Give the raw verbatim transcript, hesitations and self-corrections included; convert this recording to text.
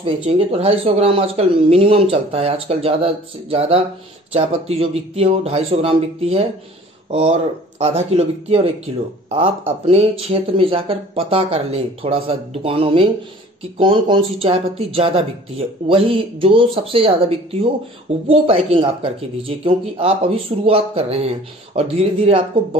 बेचेंगे तो ढाई सौ ग्राम आजकल मिनिमम चलता है। आजकल ज़्यादा से ज़्यादा चाय पत्ती जो बिकती है वो ढाई सौ ग्राम बिकती है और आधा किलो बिकती है और एक किलो। आप अपने क्षेत्र में जाकर पता कर लें थोड़ा सा दुकानों में कि कौन कौन सी चाय पत्ती ज़्यादा बिकती है, वही जो सबसे ज़्यादा बिकती हो वो पैकिंग आप करके दीजिए, क्योंकि आप अभी शुरुआत कर रहे हैं और धीरे धीरे आपको।